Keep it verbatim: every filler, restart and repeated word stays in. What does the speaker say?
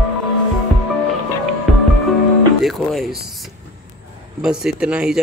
देखो गाइस, बस इतना ही।